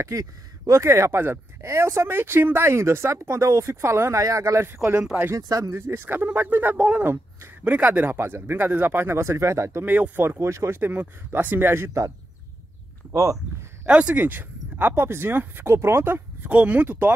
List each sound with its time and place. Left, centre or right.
0.1 s speech: right
0.8 s speech: right
4.2 s speech: right
4.6 s speech: right
5.3 s speech: right
5.7 s speech: right
8.2 s speech: right
9.8 s speech: right
10.2 s speech: right
10.8 s speech: right
13.1 s speech: right
13.8 s speech: centre; by 16.4 s right
16.4 s speech: right